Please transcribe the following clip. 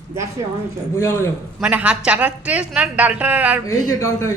বোঝানো যাবে। মানে হাত চাটার টেস্ট না ডালটার? আর এই যে ডালটা।